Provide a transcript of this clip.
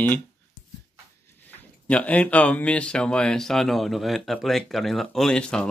Ja en ole missään vaiheessa sanonut, että pleikkarilla olisi.